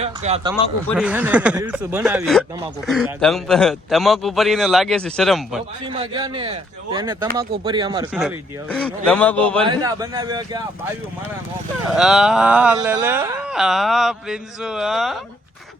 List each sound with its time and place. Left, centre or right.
0.0 s speech: centre
0.9 s speech: centre
5.9 s speech: centre
8.7 s speech: centre
9.6 s speech: centre
11.9 s speech: centre